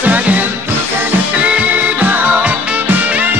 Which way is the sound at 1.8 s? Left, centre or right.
Right.